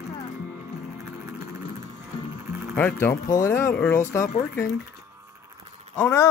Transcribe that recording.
All right, don't pull it out or it'll stop working. Oh no!